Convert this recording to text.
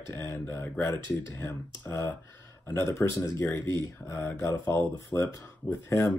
And gratitude to him. Another person is Gary Vee. Got to follow the flip with him.